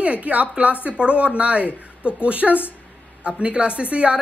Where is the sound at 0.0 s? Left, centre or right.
Right.